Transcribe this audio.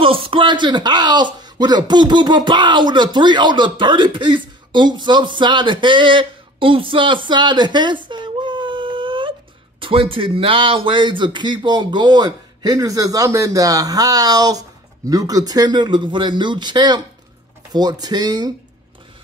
Scratching house with a boo boo boo bow with a 3 on the 30 piece. Oops upside the head. Oops upside the head. Say what? 29 ways to keep on going. Henry says, I'm in the house. New contender, looking for that new champ. 14.